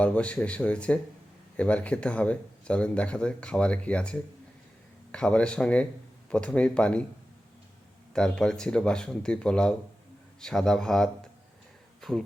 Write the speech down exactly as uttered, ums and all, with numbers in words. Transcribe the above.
পর্ব শেষ হয়েছে, এবার খেতে হবে। চলেন দেখা যায় খাবারে কি আছে। খাবারের সঙ্গে প্রথমেই পানি, তারপরে ছিল বাসন্তী পোলাও, সাদা ভাত, ফুল।